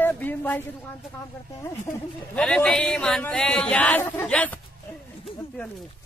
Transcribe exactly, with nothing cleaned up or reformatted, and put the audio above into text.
भीम भाई की दुकान पे काम करते हैं। अरे नहीं मानते, यस यस।